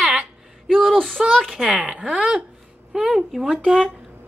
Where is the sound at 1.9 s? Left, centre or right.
Right.